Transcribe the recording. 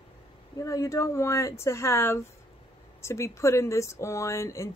You know, you don't want to have to be putting this on and